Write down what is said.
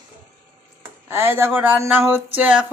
এই দেখো রান্না হচ্ছে এখন।